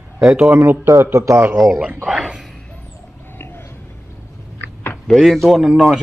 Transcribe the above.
Ei toiminut tööttö taas ollenkaan. Vein tuonne noin.